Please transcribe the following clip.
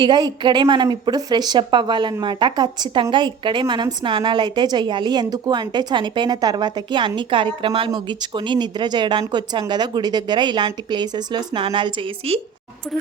ఇక ఇక్కడే మనం ఇప్పుడు ఫ్రెష్ అప్ అవ్వాలన్నమాట. ఖచ్చితంగా ఇక్కడే మనం స్నానాలు అయితే చేయాలి. ఎందుకు అంటే చనిపోయిన తర్వాతకి అన్ని కార్యక్రమాలు ముగించుకొని నిద్ర చేయడానికి వచ్చాం కదా గుడి దగ్గర, ఇలాంటి ప్లేసెస్లో స్నానాలు చేసి. అప్పుడు.